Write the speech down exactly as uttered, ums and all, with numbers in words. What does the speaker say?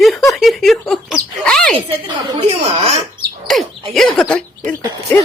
ஐயோ. ஏய். புடியுமா? இது கொத்த, இது கொத்த.